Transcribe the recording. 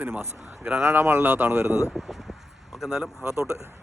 Cinemas Granada മാളിനകത്താണ് വരുന്നത്. നമുക്ക് എന്തായാലും അകത്തോട്ട്